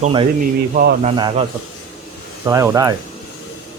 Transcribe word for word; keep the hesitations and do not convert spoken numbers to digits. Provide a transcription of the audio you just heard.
ตรงไหนที่มีมีข้อหนาๆก็สไลด์ออกได้